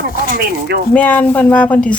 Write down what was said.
คอมเมนต์อยู่ แม่น เพิ่นว่าเพิ่นสิ